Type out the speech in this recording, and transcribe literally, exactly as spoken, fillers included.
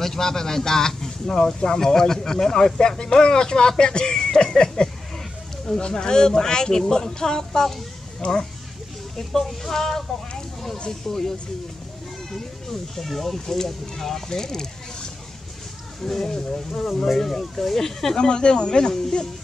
មើលច្បាស់បែបតា ណចាំរយមិនឲ្យពាក់តិចមើលច្បាស់ពាក់ ធ្វើផ្អែកគេពងថបង ហ៎ គេពងថបងឯង ពីពូយកស៊ី ទៅយកអង្គុយឲ្យថតទេ មើលអង្គុយ ក៏មកទេមកមែន។